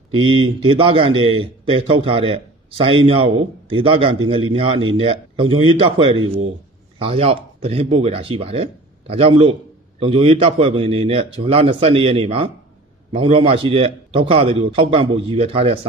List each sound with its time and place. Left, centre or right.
0.1 s a man's voice: centre